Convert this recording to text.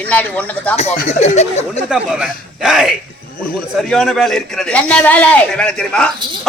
பின்னாடி ஒண்ணுக்கு தான் போவேன். ஒண்ணுக்கு தான் போவேன். டேய், உனக்கு ஒரு சரியான வேலை இருக்கிறது. என்ன வேலை? என்ன வேலை தெரியுமா?